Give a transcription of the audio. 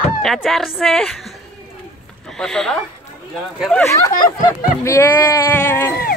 Agacharse. No pasa nada. Bien.